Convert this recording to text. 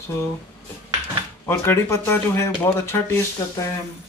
और कड़ी पत्ता जो है बहुत अच्छा टेस्ट करता है।